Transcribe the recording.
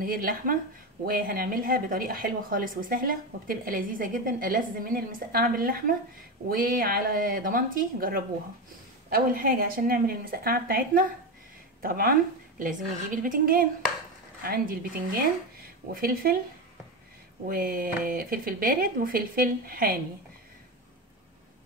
غير لحمه، وهنعملها بطريقة حلوة خالص وسهلة وبتبقى لذيذة جدا، ألذ من المسقعه باللحمه، وعلى ضمانتي جربوها. أول حاجة عشان نعمل المسقعه بتاعتنا طبعا لازم نجيب البتنجان. عندي البتنجان وفلفل بارد وفلفل حامي.